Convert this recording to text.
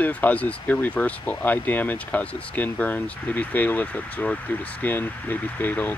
Causes irreversible eye damage, causes skin burns, may be fatal if absorbed through the skin, may be fatal.